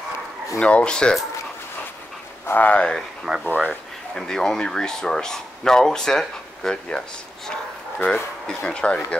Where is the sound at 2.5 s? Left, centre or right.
Left.